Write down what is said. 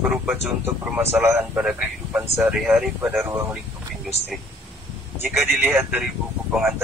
Berupa contoh permasalahan pada kehidupan sehari-hari pada ruang lingkup industri. Jika dilihat dari buku Pengantar.